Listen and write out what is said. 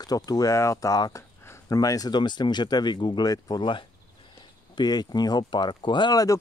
To tu je a tak. Normálně se to, myslím, můžete vygooglit podle pietního parku. Hele, do